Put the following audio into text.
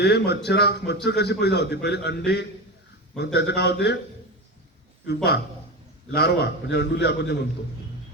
मच्छर कसे पैदा होते? पहिले अंडे, मग त्याचं काय होते? प्युपा, लार्वा, म्हणजे अंडुली आपण जे म्हणतो.